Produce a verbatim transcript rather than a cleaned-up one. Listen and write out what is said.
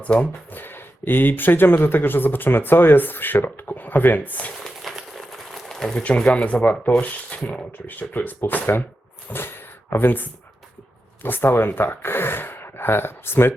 I przejdziemy do tego, że zobaczymy, co jest w środku. A więc wyciągamy zawartość. No oczywiście tu jest puste. A więc dostałem tak, e, smycz.